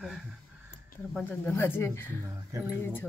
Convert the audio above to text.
तर कञ्चनजङ्घा चाहिँ अलि।